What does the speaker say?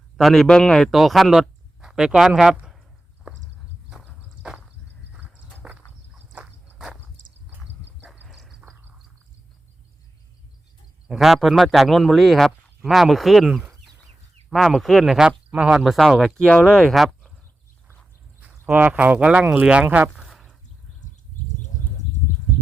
ตอนนี้เบิ้งไอ้โตขั้นรถไปก่อนครับ นะครับเพิ่นมาจากนนทบุรีครับ มาเมื่อคืน มาเมื่อคืนนะครับ มาฮอดเมื่อเช้าก็เกี่ยวเลยครับ เพอเขากำลังเหลืองครับ